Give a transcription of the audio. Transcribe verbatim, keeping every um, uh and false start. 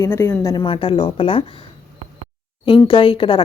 Greenery ఉందన్నమాట లోపల. ఇంకా ఇక్కడ.